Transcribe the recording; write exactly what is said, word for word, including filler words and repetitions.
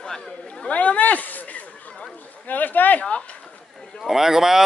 Kom igjen, Jonis! Nederst der. Kom igjen, kom igjen.